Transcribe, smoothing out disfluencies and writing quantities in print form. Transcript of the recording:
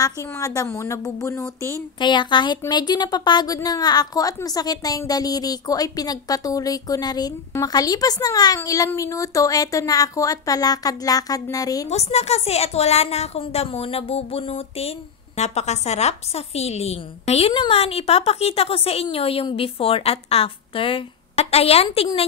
Aking mga damo na bubunutin. Kaya kahit medyo napapagod na nga ako at masakit na yung daliri ko ay pinagpatuloy ko na rin. Makalipas na nga ang ilang minuto, eto na ako at palakad-lakad na rin. Tapos na kasi at wala na akong damo na bubunutin. Napakasarap sa feeling. Ngayon naman, ipapakita ko sa inyo yung before at after. At ayan, tingnan